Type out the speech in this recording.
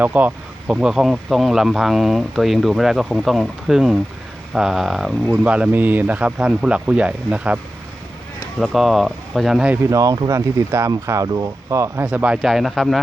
แล้วก็ผมก็คงต้องลำพังตัวเองดูไม่ได้ก็คงต้องพึ่ง บุญบารมีนะครับ ท่านผู้หลักผู้ใหญ่นะครับ แล้วก็เพราะฉะนั้นให้พี่น้องทุกท่านที่ติดตามข่าวดูก็ให้สบายใจนะครับนะ